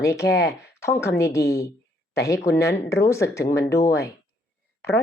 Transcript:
ให้แค่ท่องคำดีๆแต่ให้คุณนั้นรู้สึกถึงมันด้วย เพราะ